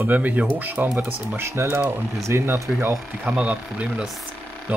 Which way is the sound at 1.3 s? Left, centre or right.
Right.